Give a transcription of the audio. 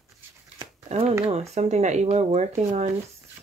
I don't know, something that you were working on.